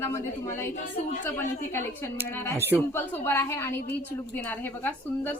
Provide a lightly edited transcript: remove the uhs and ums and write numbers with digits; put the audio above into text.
मध्ये तुम्हाला इथे सूटचं पण इथे कलेक्शन मिळणार आहे. सिम्पल सोबर आहे आणि रिच लुक देणार आहे. बघा, सुंदर.